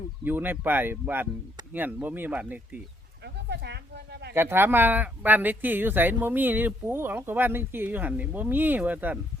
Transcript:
อยู่ในป้ายบ้านเฮียนบ่มีบ้านเลขที่ เอาก็มาถามเพิ่นว่าบ้าน ก็ถามมาบ้านเลขที่อยู่ไสบ่มีนี่ปู่เอาก็บ้านเลขที่อยู่หั่นนี่บ่มีว่าซั่น